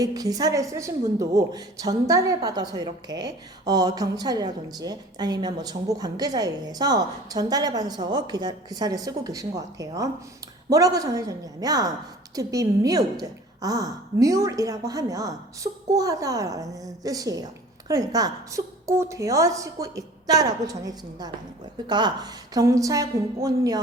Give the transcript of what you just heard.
기사를 쓰신 분도 전달을 받아서 이렇게 경찰이라든지 아니면 뭐 정부 관계자에 의해서 전달을 받아서 기사를 쓰고 계신 것 같아요. 뭐라고 전해졌냐면 to be muled. 아, mule이라고 하면 숙고하다라는 뜻이에요. 그러니까 숙고되어지고 있다라고 전해진다라는 거예요. 그러니까 경찰 공권력.